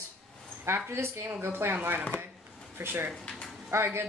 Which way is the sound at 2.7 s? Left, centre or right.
Right.